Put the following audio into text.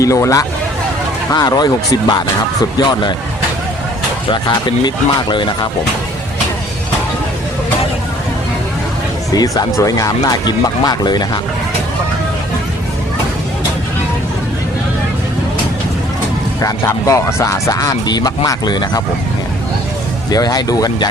กิโลละ 560 บาทนะครับ สุดยอดเลย ราคาเป็นมิตรมากเลยนะครับผม สีสันสวยงามน่ากินมาก ๆ เลยนะฮะ การทำก็สะอาดสะอ้านดีมาก ๆ เลยนะครับผมเนี่ย เดี๋ยวให้ดูกันอย่าง